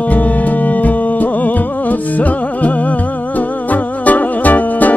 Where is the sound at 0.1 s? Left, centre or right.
Left.